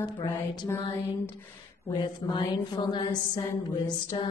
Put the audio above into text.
Upright mind, with mindfulness and wisdom.